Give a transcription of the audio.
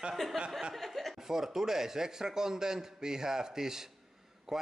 For today's extra content we have this.